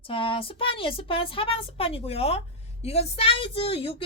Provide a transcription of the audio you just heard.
자, 스판이에요. 스판. 사방 스판이고요. 이건 사이즈 6.